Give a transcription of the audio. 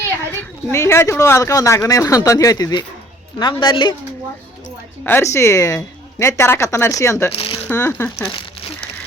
ನೀ ಹೇಳ್ತಿ ಬಿಡು, ಅದಕ್ಕೆ ಒಂದು 4 ದಿನ ಇಲ್ಲ ಅಂತಂದು ಹೇಳ್ತಿದ್ದಿ. ನಮ್ದು ಅಲ್ಲಿ ಅರ್ಶಿ ನೆತ್ತಾರಕತ್ತನ ಅರ್ಶಿ ಅಂತ.